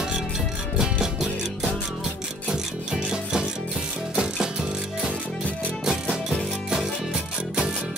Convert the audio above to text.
(no speech)